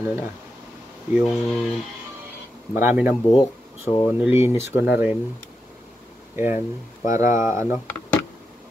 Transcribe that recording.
Ano na, yung marami ng buhok. So nilinis ko na rin. Ayan, para ano.